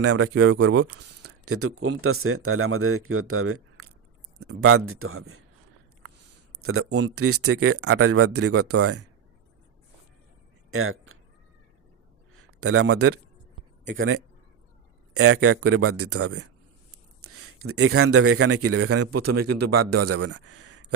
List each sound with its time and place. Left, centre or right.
0.0 s a man's voice: right
1.2 s a man's voice: right
6.6 s a man's voice: right
10.7 s a sound: right
12.5 s a man's voice: right